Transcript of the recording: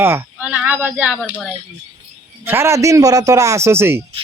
আবার যে আবার বড়াই। সারাদিন ভরা তোরা আসোসই।